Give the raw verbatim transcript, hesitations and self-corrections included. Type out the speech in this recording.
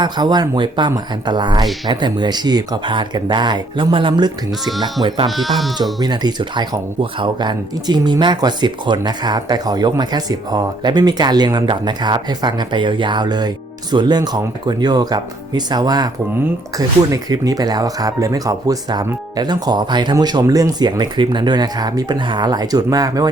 ครับว่ามวยปล้ำอันตราย แม้แต่มืออาชีพก็พลาดกันได้ แล้วมาล้ำลึกถึงสิบนักมวยปล้ำที่ปล้ำจนวินาทีสุดท้ายของพวกเขากัน จริงๆมีมากกว่า สิบ คนนะครับ แต่ขอยกมาแค่ สิบ พอ และไม่มีการเรียงลำดับนะครับ ให้ฟังกันไปยาวๆเลย ส่วนเรื่องของกวนโยกับมิซาวะผมเคยพูดในคลิปนี้ไปแล้วครับ เลยไม่ขอพูดซ้ำและต้องขออภัยท่านผู้ชมเรื่องเสียงในคลิปนั้นด้วยนะครับ มีปัญหาหลายจุดมากไม่ว่า